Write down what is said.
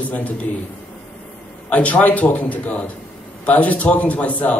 Meant to be. I tried talking to God, but I was just talking to myself.